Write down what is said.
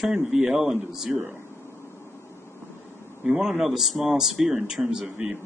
Turn VL into 0. We want to know the small sphere in terms of VB.